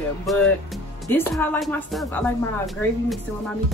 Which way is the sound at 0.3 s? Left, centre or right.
Centre.